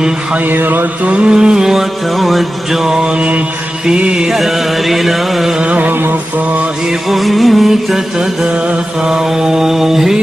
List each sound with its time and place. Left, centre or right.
0.5 s mantra: right
1.0 s mantra: right
3.8 s music: centre
4.3 s music: centre
5.6 s music: right
7.1 s music: centre
9.1 s mantra: centre